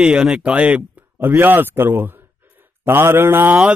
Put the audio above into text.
અને કાયે અભ્યાસ કરવો. તારણા.